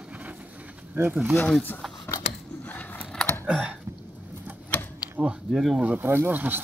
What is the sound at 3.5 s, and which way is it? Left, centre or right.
Typing, centre.